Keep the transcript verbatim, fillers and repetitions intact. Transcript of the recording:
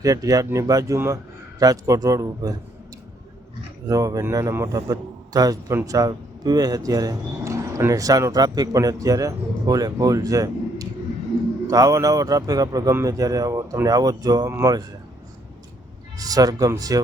યાર્ડની બાજુમાં રાજકોટ રોડ ઉપર. જો ભાઈ, નાના મોટા બધા જ પણ ચા પીવે છે અત્યારે અને ચાનો ટ્રાફિક પણ અત્યારે ફૂલે ફૂલ છે. તો આવો ને આવો ટ્રાફિક આપણે ગમે ત્યારે આવો તમને આવો જ જોવા મળશે. સરગમ સેવ.